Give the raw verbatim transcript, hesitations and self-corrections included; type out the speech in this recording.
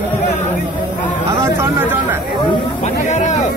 అలా చూడండి చూడండి.